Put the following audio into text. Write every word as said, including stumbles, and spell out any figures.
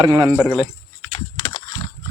பாருங்கள் நண்பர்களே.